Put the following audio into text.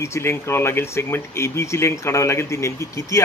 ची लेंथ काढावं लागेल, सेगमेंट AB ची लेंथ काढावी लागेल, ती नेमकी किती.